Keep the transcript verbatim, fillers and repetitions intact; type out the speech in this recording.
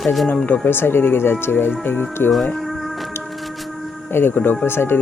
তাই জন্য আমি ডপের সাইডের দিকে যাচ্ছি গাইস, দেখি কী হয়। এই দেখো, ডপের সাইডে।